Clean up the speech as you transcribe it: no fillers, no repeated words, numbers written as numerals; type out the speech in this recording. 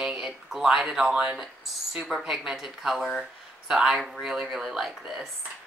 It glided on, super pigmented color. So I really, really like this.